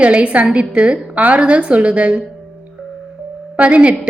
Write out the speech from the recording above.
சந்தித்து ஆறுதல் சொல்லுதல். 18.